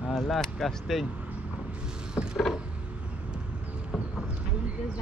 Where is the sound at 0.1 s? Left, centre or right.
Centre.